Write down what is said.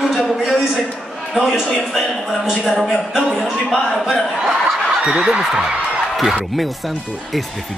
Porque ellos dicen, no, yo soy enfermo con la música de Romeo. No, yo no soy pájaro, espérate. Quedó demostrado que Romeo Santos es definitivamente.